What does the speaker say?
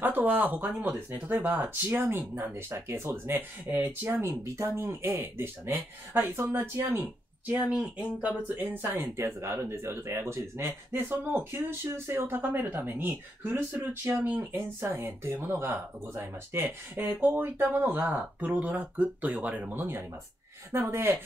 あとは他にもですね、例えばチアミンなんでしたっけ？そうですね。チアミン、ビタミン A でしたね。はい、そんなチアミン塩化物塩酸塩ってやつがあるんですよ。ちょっとややこしいですね。で、その吸収性を高めるために、フルスルチアミン塩酸塩というものがございまして、こういったものがプロドラッグと呼ばれるものになります。なので、